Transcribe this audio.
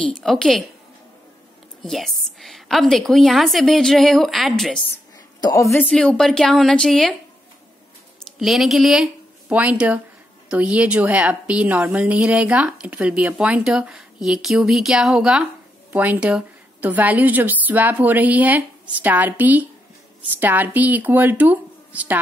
Okay, yes. अब देखो यहां से भेज रहे हो एड्रेस, तो ऑब्वियसली ऊपर क्या होना चाहिए लेने के लिए? पॉइंटर। तो ये जो है अब P normal नहीं रहेगा, it will be a pointer. ये Q भी क्या होगा? पॉइंटर। तो वैल्यूज जब स्वैप हो रही है, star P star P equal to star।